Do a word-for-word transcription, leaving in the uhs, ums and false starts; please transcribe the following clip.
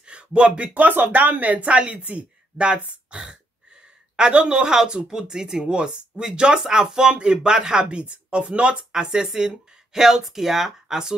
But because of that mentality that, I don't know how to put it in words, we just have formed a bad habit of not accessing healthcare as soon.